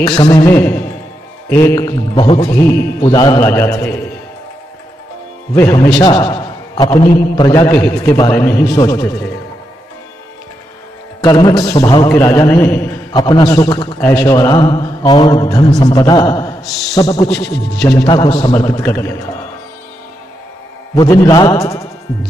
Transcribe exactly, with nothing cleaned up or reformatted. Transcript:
एक समय में एक बहुत ही उदार राजा थे। वे हमेशा अपनी प्रजा के हित के बारे में ही सोचते थे। कर्मठ स्वभाव के राजा ने अपना सुख, ऐशो आराम और धन संपदा सब कुछ जनता को समर्पित कर दिया था। वो दिन रात।